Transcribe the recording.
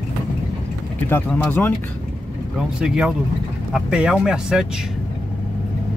Aqui tá a Transamazônica. Vamos seguir a PA 167.